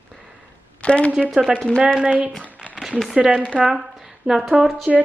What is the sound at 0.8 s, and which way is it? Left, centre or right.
Speech, left.